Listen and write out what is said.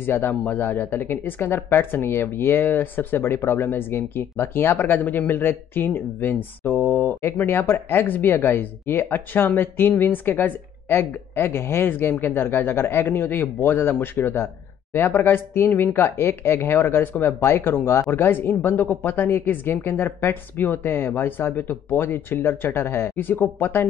ज़्यादा मज़ा आ जाता है, लेकिन इसके अंदर पेट्स नहीं है, ये सबसे बड़ी प्रॉब्लम है इस गेम की। बाकी यहाँ पर गाइस मुझे मिल रहे 3 विंस, तो एक मिनट यहाँ पर एग्स भी है गाइस। ये अच्छा हमें 3 विंस के guys egg है इस गेम के अंदर गाइस। अगर एग नहीं होता ये बहुत ज़्यादा मुश्किल होता। तो यहाँ पर गाइस 3 विन का एक एग है और अगर इसको मैं बाय करूंगा, और गाइस इन बंदों को पता नहीं है कि इस गेम के अंदर पेट्स भी होते हैं। भाई साहब ये तो बहुत ही चिल्लर चटर है, किसी को पता।